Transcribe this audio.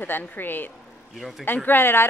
To then create. You don't think And granted, I